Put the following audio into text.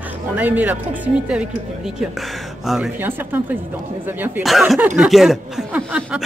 On a aimé la proximité avec le public. Et Ah ouais. puis un certain président qui nous a bien fait rire. Lequel?